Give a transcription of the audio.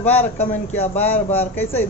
बार comment किया, बार बार कैसे।